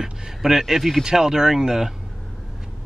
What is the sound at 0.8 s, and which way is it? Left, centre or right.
Speech, centre.